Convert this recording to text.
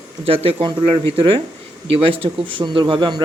যাতে কন্ট্রোলার ভিতরে ডিভাইসটা খুব সুন্দরভাবে আমরা।